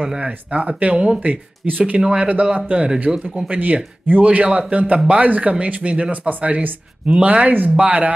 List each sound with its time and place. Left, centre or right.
0.2 s speech: right
0.9 s speech: right
1.2 s speech: right
2.0 s speech: right
3.1 s speech: right
3.4 s speech: right